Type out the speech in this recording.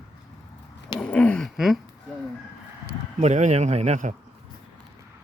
หึ บ่ได้เอาหยังให้นะครับ